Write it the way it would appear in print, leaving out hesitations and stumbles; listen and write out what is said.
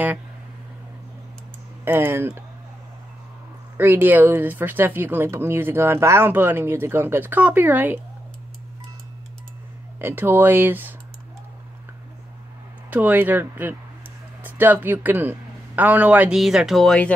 And radios is for stuff you can like put music on, but I don't put any music on because copyright. And toys. Toys are just stuff you can, I don't know why these are toys.